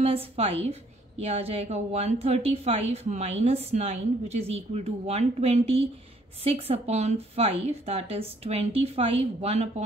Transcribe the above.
As 5, ये आ जाएगा 135 minus 9 which is equal to 126 upon 5, that is 25 1 upon.